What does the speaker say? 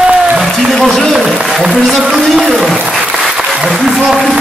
Martine et Roger, on peut les applaudir. Plus fort, plus.